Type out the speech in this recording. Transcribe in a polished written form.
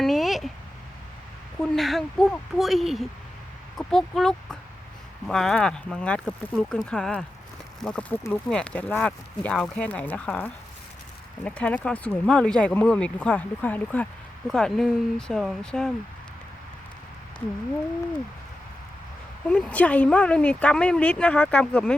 นี้ คุณนางปุ้มปุ้ย กระปุกลุก มางัดกระปุกลุกกันค่ะ ว่ากระปุกลุกเนี่ยจะลากยาวแค่ไหนนะคะ นะคะนะคะสวยมากเลยใหญ่กว่ามืออีกดูค่ะดูค่ะดูค่ะดูค่ะหนึ่งสองสาม โอ้โหมันใหญ่มากเลยนี่กำไม่มิดนะคะกำเกือบไม่